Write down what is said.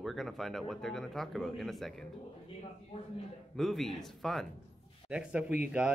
We're gonna find out what they're gonna talk about in a second. Movies, fun. Next up, we got